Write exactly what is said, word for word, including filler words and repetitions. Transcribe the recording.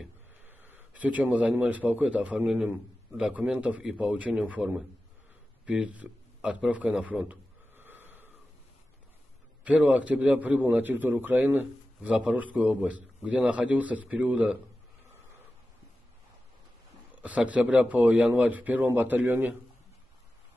Все, чем мы занимались в полку, это оформлением документов и получением формы перед отправкой на фронт. первого октября прибыл на территорию Украины в Запорожскую область, где находился с периода с октября по январь в первом батальоне.